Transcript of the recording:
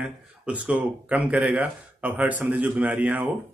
उसको कम करेगा और हार्ट संबंधित जो बीमारियां हैं वो।